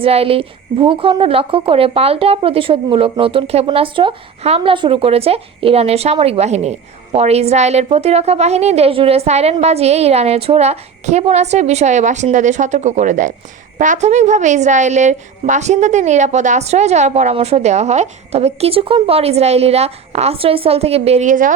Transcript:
Israeli ভূখণ্ড লক্ষ্য করে পাল্টা প্রতিশোধমূলক নতুন ক্ষেপণাস্ত্র হামলা শুরু করেছে ইরানের সামরিক বাহিনী। পরে ইসরায়েলের প্রতিরক্ষা বাহিনী দেশজুড়ে সাইরেন বাজিয়ে ইরানের ছোড়া ক্ষেপণাস্ত্রের বিষয়ে বাসিন্দাদের সতর্ক করে দেয়। প্রাথমিকভাবে ইসরায়েলের বাসিন্দাদের নিরাপদ আশ্রয়ে যাওয়ার পরামর্শ দেওয়া হয়, তবে কিছুক্ষণ পর ইসরায়েলিরা আশ্রয়স্থল থেকে বেরিয়ে যাওয়ার।